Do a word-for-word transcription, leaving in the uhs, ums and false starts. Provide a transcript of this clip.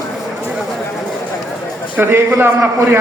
যদি এগুলো আমরা পরিহার।